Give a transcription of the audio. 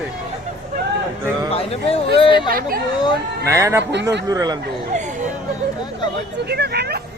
नाही ना, फोन उचलू राहिला ना तो.